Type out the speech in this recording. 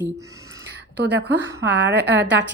তো দেখো, আর দারচিনি।